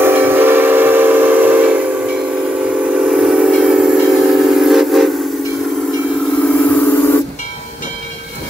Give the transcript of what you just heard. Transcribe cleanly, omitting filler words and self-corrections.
(no speech)